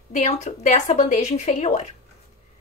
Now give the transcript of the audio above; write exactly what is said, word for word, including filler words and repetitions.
dentro dessa bandeja inferior.